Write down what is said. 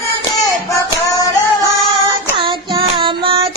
ને પકડવા. ખાંચામાં.